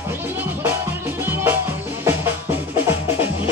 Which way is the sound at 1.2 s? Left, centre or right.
Centre.